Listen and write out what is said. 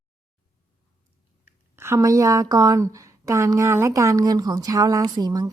คำพยากรณ์การงานและการเงินของชาวราศีมัง